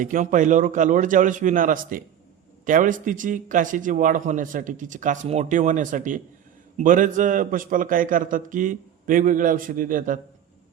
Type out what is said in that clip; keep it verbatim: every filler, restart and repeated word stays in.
किंवा पहिल्यावर कालवड ज्यावेळेस विणार असते त्यावेळेस तिची काशीची वाढ होण्यासाठी, तिची कास मोठी होण्यासाठी बरेच पशुपालक काय करतात की वेगवेगळ्या औषधी देतात.